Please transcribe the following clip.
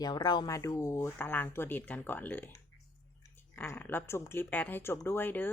เดี๋ยวเรามาดูตารางตัวเด่นกันก่อนเลย รับชมคลิปแอดให้จบด้วยเด้